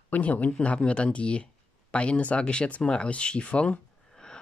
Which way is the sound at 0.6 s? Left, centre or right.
Left.